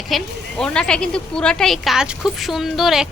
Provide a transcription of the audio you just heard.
দেখেন ওড়নাটা কিন্তু পুরাটাই কাজ, খুব সুন্দর।